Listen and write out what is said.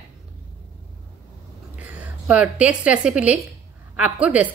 और text recipe link आपको।